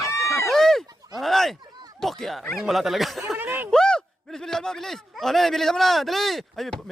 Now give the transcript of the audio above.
Ay! Nanay! Bokya! Wala talaga. Woo! Bilis, bilisan mo, bilis! Oh, nanay, bilisan mo na! Dali! Ay, may